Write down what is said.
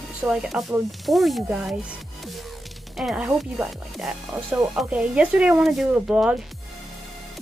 So I can upload for you guys. And I hope you guys like that. Also, okay, yesterday I want to do a vlog.